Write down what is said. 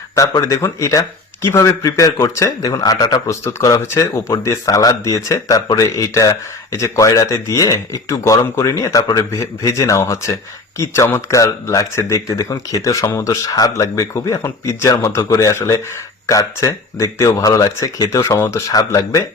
তারপরে দেখুন এটা কিভাবে প্রিপেয়ার করছে। দেখুন আটাটা প্রস্তুত করা হয়েছে, উপর দিয়ে সালাদ দিয়েছে, তারপরে এইটা এই যে কয়রাতে দিয়ে একটু গরম করে নিয়ে তারপরে ভেজে নেওয়া হচ্ছে। কি চমৎকার লাগছে দেখতে, দেখুন খেতেও সম্ভবত স্বাদ লাগবে খুবই। এখন পিৎজার মতো করে আসলে কাটছে, দেখতেও ভালো লাগছে, খেতেও সম্ভবত স্বাদ লাগবে।